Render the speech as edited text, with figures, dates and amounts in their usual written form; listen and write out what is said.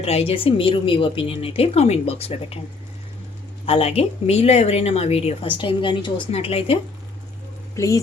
Try చేసి మీరు మీ opinion అయితే కామెంట్ బాక్స్లో పెట్టండి. అలాగే మీలో ఎవరైనా మా video first time కానీ చూస్తున్నట్లయితే ప్లీజ్.